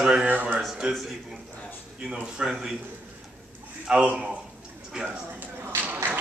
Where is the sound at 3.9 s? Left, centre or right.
Right.